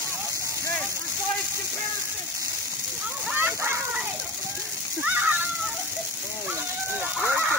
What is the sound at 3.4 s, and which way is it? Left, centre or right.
Rain, right.